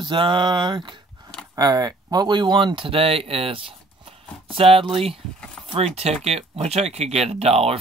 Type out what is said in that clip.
Alright, what we won today is, sadly, free ticket, which I could get $1.